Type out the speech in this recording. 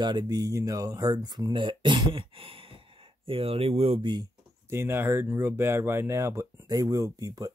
Got to be, you know, hurting from that. You know, they will be. They not hurting real bad right now, but they will be. But